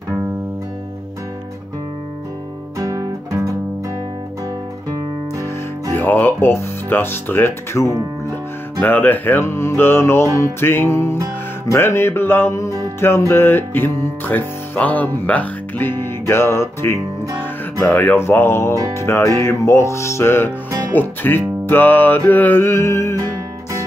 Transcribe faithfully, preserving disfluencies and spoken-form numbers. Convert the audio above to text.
Jag är oftast rätt cool när det händer någonting, men ibland kan det inträffa märkliga ting. När jag vaknade i morse och tittade ut.